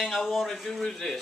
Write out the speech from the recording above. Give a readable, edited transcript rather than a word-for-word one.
Thing I want to do is this.